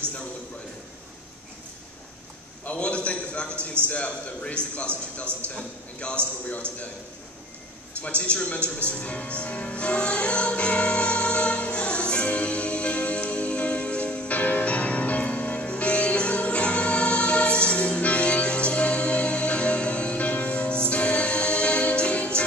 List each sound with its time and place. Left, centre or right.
2.6 s a man's voice: left
8.0 s music: left